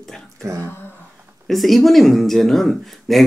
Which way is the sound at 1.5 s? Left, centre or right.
Centre.